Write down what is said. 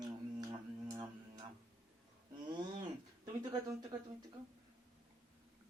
তুমি তো তুমি তো তুমি তো।